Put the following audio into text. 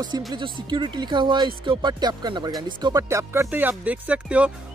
Simply जो security लिखा हुआ है इसके ऊपर टैप करना पड़ेगा। इसके ऊपर टैप करते ही आप देख सकते हो।